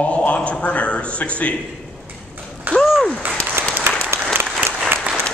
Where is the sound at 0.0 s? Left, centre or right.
Left.